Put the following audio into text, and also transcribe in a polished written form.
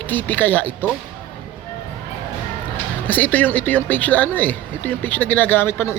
Kitty kaya ito? Kasi ito yung page na ano eh. Ito yung page na ginagamit pa nung